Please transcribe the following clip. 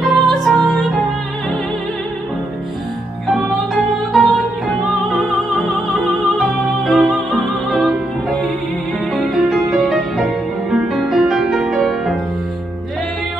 가슴에 영원한 향기. 내.